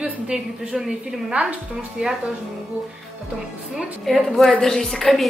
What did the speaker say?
Смотреть напряженные фильмы на ночь, потому что я тоже не могу потом уснуть. Это бывает, даже если комедия.